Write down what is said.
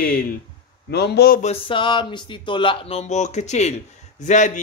Nombor besar mesti tolak nombor kecil. Jadi,